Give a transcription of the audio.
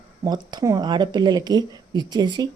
మొత్తం ఆడపిల్లలకి ఇచ్చేసి.